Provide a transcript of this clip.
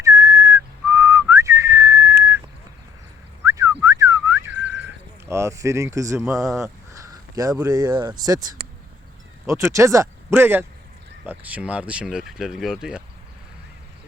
Aferin kızıma. Gel buraya. Set. Otur Ceza. Buraya gel. Bak şımardı şimdi, öpüklerini gördü ya.